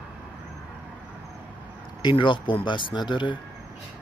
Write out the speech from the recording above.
این راه بن‌بست نداره.